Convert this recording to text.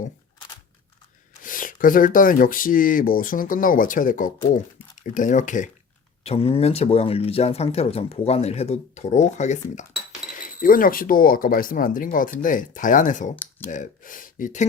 그래서 일단은 역시 뭐 수능 끝나고 맞춰야 될 것 같고, 일단 이렇게 정육면체 모양을 유지한 상태로 전 보관을 해두도록 하겠습니다. 이건 역시도 아까 말씀을 안 드린 것 같은데 다얀에서 이